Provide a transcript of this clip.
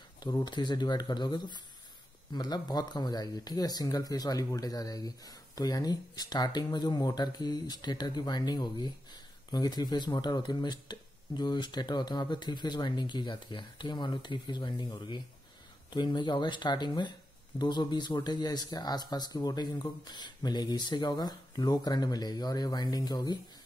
तो √3 से डिवाइड कर दोगे तो मतलब बहुत कम हो जाएगी, ठीक है, सिंगल फेस वाली वोल्टेज आ जाएगी। तो यानी स्टार्टिंग में जो मोटर की स्टेटर की वाइंडिंग होगी, क्योंकि three phase motor होती है, उनमें जो स्टेटर होते हैं वहाँ पे three phase winding की जाती है, ठीक है। मान लो three phase winding होगी तो इनमें क्या होगा, स्टार्टिंग में 220 वोल्टेज या इसके आसपास की वोल्टेज इनको मिलेगी। इससे क्या होगा, लो करंट मिलेगी और ये वाइंडिंग क्या होगी,